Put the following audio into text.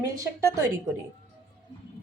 মিল্কশেকটা তৈরি করি।